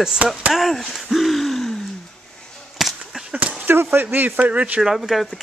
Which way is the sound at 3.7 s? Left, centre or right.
Right.